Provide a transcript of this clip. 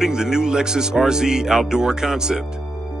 The new Lexus RZ Outdoor Concept.